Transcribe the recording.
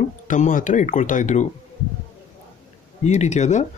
ತಮ್ಮ ಹತ್ರ ಇಟ್ಕೊಳ್ತಾ ಇದ್ರು. ಈ ರೀತಿಯಾದ.